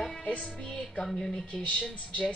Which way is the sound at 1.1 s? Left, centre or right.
Centre.